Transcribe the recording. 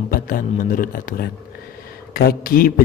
Lompatan menurut aturan. Kaki.